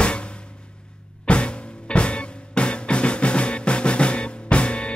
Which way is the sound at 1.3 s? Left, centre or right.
Left.